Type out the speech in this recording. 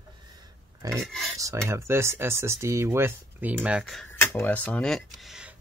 Right, so I have this SSD with the Mac OS on it.